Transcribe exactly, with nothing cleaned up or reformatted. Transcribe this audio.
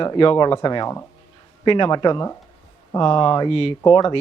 യോഗമുള്ള സമയമാണ്. പിന്നെ മറ്റൊന്ന്, ഈ കോടതി.